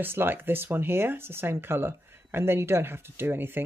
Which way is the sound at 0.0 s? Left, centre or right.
Right.